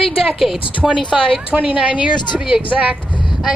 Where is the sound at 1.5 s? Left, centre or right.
Right.